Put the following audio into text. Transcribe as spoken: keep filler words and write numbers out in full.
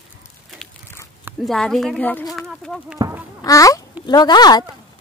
जा रही घर। आए लोग आत।